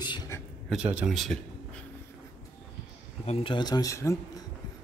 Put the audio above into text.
여자 화장실, 남자 화장실은.